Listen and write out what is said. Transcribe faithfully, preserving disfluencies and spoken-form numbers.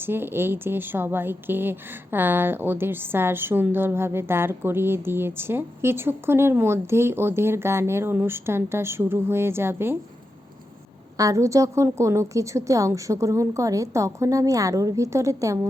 এই যে সবাইকে ওদের স্যার সুন্দরভাবে দাঁড় করিয়ে দিয়েছে। কিছুক্ষণের মধ্যেই ওদের গানের অনুষ্ঠানটা শুরু হয়ে যাবে। আরু যখন কোনো কিছুতে অংশগ্রহণ করে তখন আমি আরুর ভিতরে তেমন।